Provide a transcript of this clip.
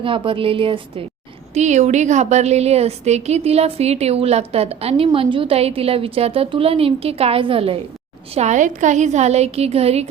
घाबरलेली असते. ती एवढी घाबरलेली असते की तिला फिट येऊ लागतात आणि मंजूताई तिला विचारतात, तुला नेमके काय झालंय? शाळेत काही झालंय की घरी?